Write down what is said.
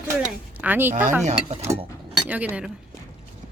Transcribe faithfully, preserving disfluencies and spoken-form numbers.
줄래. 아니, 이따가. 아니, 아빠 다 먹고. 여기 내려.